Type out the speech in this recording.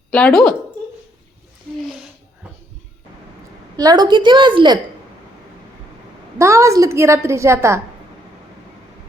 लाडू, लाडू, किती वाजलेत? 10 वाजलेत की रात्रीचे आता.